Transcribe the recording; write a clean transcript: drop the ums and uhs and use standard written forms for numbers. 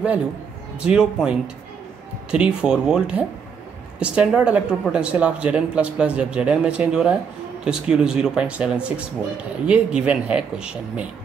Value 0.34 volt है। Standard electropotential of Zn plus plus जब Zn में चेंज हो रहा है तो इसकी वैल्यू 0.76 वोल्ट है। ये गिवन है क्वेश्चन में।